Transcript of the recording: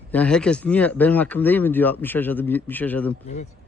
Yani herkes niye benim hakkım değil mi diyor, 60 yaşadım, 70 yaşadım. Evet.